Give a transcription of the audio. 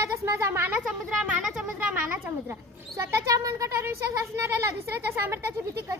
माझा मानाचा मुजरा, मानाचा मुजरा, मानाचा मुजरा. स्वतःच्या मनगटावर विश्वास असणाऱ्याला दुसऱ्याच्या सामर्थ्याची भीती कधी.